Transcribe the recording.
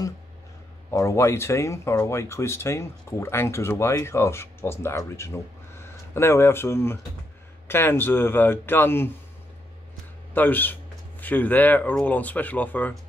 Our away team, our away quiz team, called Anchors Aweigh. Oh, wasn't that original? And now we have some cans of gun. Those few there are all on special offer.